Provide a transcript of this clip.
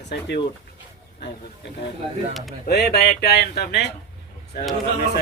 সাইতে উঠ। ওই ভাই, একটু আয়েন তো আপনি।